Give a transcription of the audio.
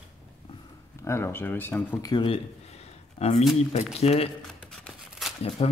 Alors, j'ai réussi à me procurer un mini paquet. Il y a pas